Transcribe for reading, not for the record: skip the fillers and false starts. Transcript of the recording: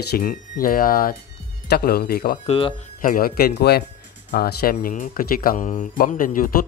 Xịn, dây chất lượng thì các bác cứ theo dõi kênh của em, xem những cái, chỉ cần bấm lên YouTube.